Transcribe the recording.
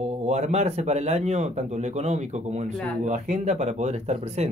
O armarse para el año, tanto en lo económico como en su agenda, para poder estar presente.